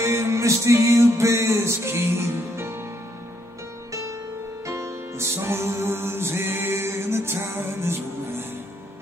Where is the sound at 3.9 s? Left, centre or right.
Right.